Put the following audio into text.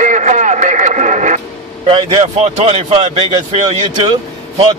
Right there, 425 Bakersfield, you too.